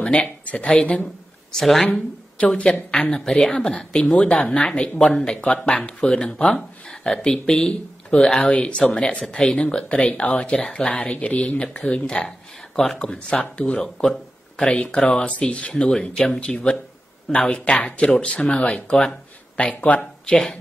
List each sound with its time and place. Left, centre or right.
0.0 s speech: left
1.6 s speech: centre
2.0 s speech: left
12.3 s a sound: centre
13.1 s speech: left
15.9 s speech: centre